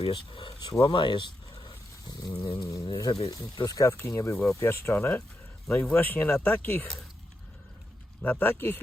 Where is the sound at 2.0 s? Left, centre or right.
Left.